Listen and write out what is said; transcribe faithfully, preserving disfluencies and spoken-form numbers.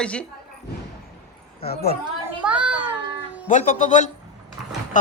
हा, बोल बोल पप्पा बोल.